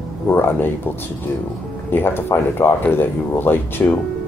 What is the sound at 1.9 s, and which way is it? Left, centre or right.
Speech, left.